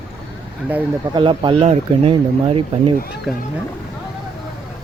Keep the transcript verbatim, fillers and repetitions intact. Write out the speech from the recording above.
ரெண்டாவது இந்த பக்கம்லாம் பள்ளம் இருக்குன்னு இந்த மாதிரி பண்ணி விட்ருக்காங்க.